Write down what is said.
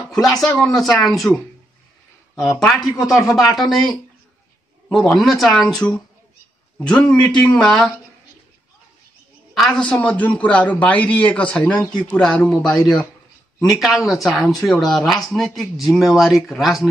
खुलासा गर्न चाहन्छु, पार्टीको तर्फबाट नै म भन्न चाहन्छु, जुन मिटिङमा आजसम्म जुन कुराहरू बाहिरिएका छैनन् ती कुराहरू म बाहिर निकाल्न चाहन्छु। एउटा राजनैतिक जिम्मेवारी।